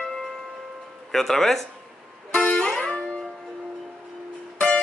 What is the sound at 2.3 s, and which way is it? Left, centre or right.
Music, left.